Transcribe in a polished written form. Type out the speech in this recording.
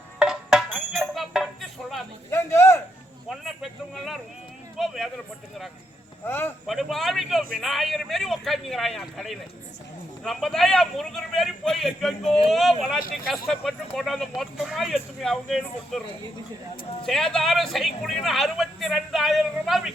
தங்கத்தை பத்தி சொல்லாதீங்க. ஏங்க? பொண்ணை பெற்றவங்க எல்லாம் ரொம்ப வேதனைப்பட்டுங்கிறாங்க. ஆ? படுபாவிங்க விநாயகர் மாரி உக்காந்துங்கிறாங்க கடையில. நம்ம தான் முருகர் மாரி போய் எங்கெங்கோ வளர்ச்சி கஷ்டப்பட்டு கொண்டாந்து மொத்தமா எடுத்துமே அவங்க கொடுத்துடுறோம். சேதார செய்கூலின்னு 62,000 ரூபாய்.